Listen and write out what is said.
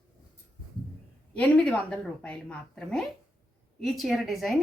800 రూపాయలు మాత్రమే. ఈ చీర డిజైన్.